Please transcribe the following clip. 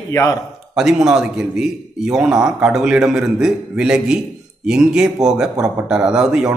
யார்? 13வது கேள்வி, யோனா கடவுளிடமிருந்து விலகி எங்கே போக புறப்பட்டார்? அதாவது